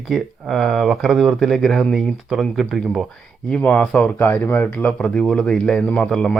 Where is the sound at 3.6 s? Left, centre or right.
Left.